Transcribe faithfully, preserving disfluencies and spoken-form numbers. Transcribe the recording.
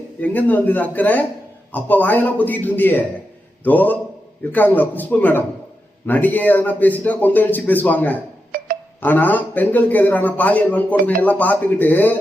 எங்கிருந்து வந்தது அக்கறை? அப்ப வாயெல்லாம் பொத்திக்கிட்டு இருந்தியே. தோ இருக்காங்களா குஷ்பு மேடம், நடிகை எதனா பேசிட்டா கொந்தளிச்சு பேசுவாங்க. ஆனா பெண்களுக்கு எதிரான பாலியல் வன்கொடுமை எல்லாம் பார்த்துக்கிட்டு.